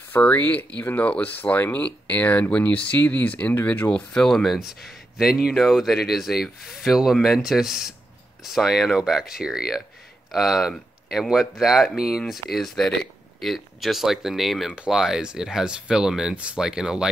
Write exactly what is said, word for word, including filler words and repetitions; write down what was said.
Furry, even though it was slimy. And when you see these individual filaments, then you know that it is a filamentous cyanobacteria. Um, and what that means is that it, it, just like the name implies, it has filaments like in a light.